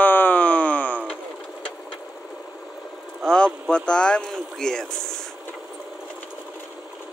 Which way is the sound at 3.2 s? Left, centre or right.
Centre.